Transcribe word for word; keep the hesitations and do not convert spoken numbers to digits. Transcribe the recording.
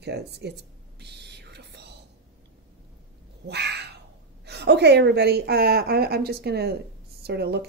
Because it's beautiful. Wow. Okay, everybody, uh, I, I'm just gonna sort of look.